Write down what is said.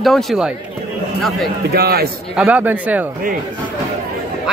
Don't you like? Nothing. The guys. How about Bensalem? Me.